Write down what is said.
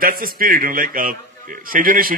That's the spirit, like সেই জন্যই।